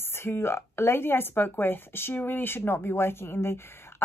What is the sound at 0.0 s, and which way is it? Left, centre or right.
Speech, left.